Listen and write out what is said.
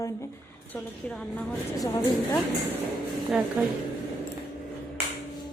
হয়নি। চলো কি রান্না হয়েছে সয়াবিনটা দেখাই।